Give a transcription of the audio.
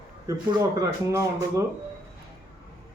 ఎప్పుడూ ఒక రకంగా ఉండదు.